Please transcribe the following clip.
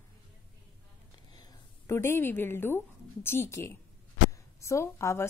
Today we will do GK. So our